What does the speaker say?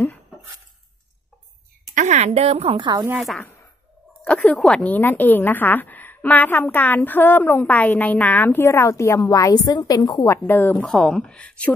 อาหารเดิมของเขาเนี่ยจ้ะ ก็คือขวดนี้นั่นเองนะคะ มาทำการเพิ่มลงไปในน้ำที่เราเตรียมไว้ซึ่งเป็นขวดเดิมของชุด